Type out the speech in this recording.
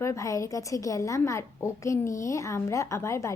ভাইয়ের কাছে গেলাম আর ওকে নিয়ে আমরা আবার বাড়ি।